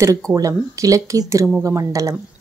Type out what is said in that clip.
திருக்கோலம், கிழக்கே திருமுக மண்டலம்.